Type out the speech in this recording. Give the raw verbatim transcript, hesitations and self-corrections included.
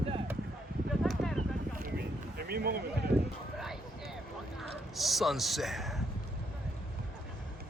재미, 재미 먹으면 그래. Sunset.